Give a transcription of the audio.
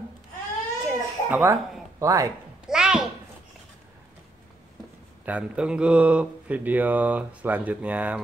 Apa? Like. Like. Dan tunggu video selanjutnya.